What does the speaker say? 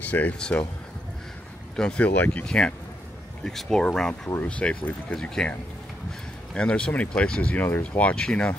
Safe, so don't feel like you can't explore around Peru safely, because you can. And there's so many places, you know, there's Huacachina.